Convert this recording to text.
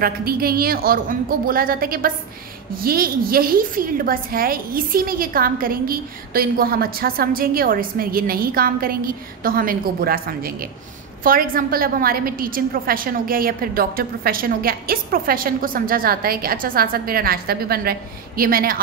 रख दी गई हैं और उनको बोला जाता है कि बस ये यही फील्ड बस है, इसी में ये काम करेंगी तो इनको हम अच्छा समझेंगे और इसमें ये नहीं काम करेंगी तो हम इनको बुरा समझेंगे। फॉर एग्ज़ाम्पल, अब हमारे में टीचिंग प्रोफेशन हो गया या फिर डॉक्टर प्रोफेशन हो गया, इस प्रोफेशन को समझा जाता है कि अच्छा साथ साथ मेरा नाश्ता भी बन रहा है, ये मैंने।